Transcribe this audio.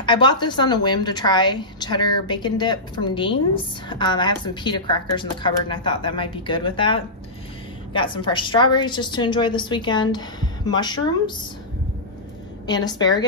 I bought this on a whim to try cheddar bacon dip from Dean's. I have some pita crackers in the cupboard and I thought that might be good with that. Got some fresh strawberries just to enjoy this weekend. Mushrooms and asparagus.